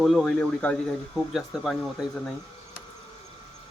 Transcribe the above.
ओलं होईल एवढी काळजी घ्यायची, खूप जास्त पाणी ओतायचं नाही.